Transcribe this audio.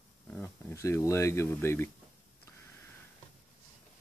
Well, you can see a leg of a baby.